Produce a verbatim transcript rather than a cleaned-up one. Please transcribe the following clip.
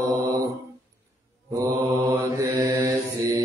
โพเทสิ